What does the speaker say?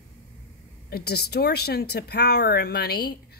A distortion to power and money.